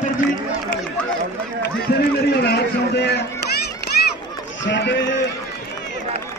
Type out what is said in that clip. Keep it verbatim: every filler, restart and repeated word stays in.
جی، جتھے وی میری آواز سندے آ ساڈے۔